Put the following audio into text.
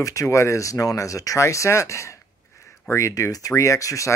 Move to what is known as a triset, where you do 3 exercises.